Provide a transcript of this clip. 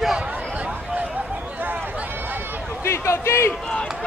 Go D, go D!